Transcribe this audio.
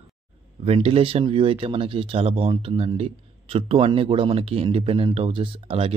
Ventilation view అయితే మనకి చాలా బాగుంటుందండి. చుట్టూ అన్నీ కూడా మనకి ఇండిపెండెంట్ హౌసెస్, అలాగే.